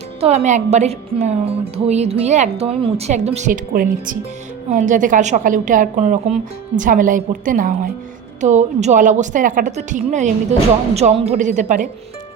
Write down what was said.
তো আমি একবারে ধুয়ে ধুয়ে একদম আমি মুছে একদম সেট করে নিচ্ছি, যাতে কাল সকালে উঠে আর কোনো রকম ঝামেলায় পড়তে না হয়। তো জল অবস্থায় রাখাটা তো ঠিক নয়, এমনিতেও জং ধরে যেতে পারে।